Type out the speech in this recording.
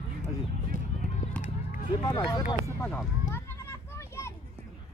Vas-y. C'est pas mal, c'est pas grave.